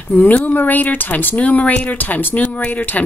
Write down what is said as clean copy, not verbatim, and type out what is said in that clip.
Numerator times numerator times numerator times